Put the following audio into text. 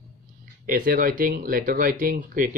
Essay writing, letter writing, creative.